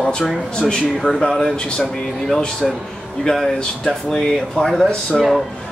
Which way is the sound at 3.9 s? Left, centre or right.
Centre.